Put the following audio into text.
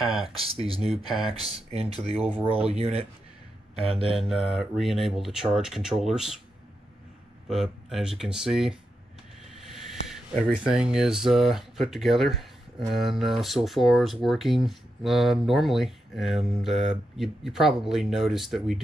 Packs, these new packs into the overall unit, and then reenable the charge controllers. But as you can see, everything is put together and so far is working normally. And you probably noticed that we